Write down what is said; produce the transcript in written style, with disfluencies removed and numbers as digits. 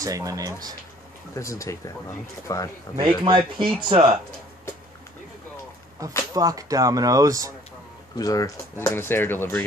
Saying their names. Doesn't take that long. Fine. Make my pizza! The fuck, Domino's? Who's our? Is it gonna say our delivery?